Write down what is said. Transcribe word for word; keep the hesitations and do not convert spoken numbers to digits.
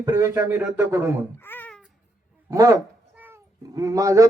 प्रवेश आम्ही रद्द करू म्हणून. मग माझं.